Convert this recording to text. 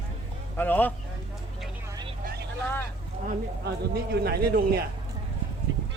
ฮัลโหล นี่ตอนนี้อยู่ไหนเนี่ยดุงเนี่ย?